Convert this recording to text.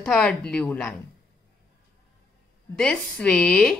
Third blue line. This way.